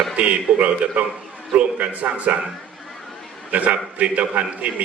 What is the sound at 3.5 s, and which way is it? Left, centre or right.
A man's voice, right.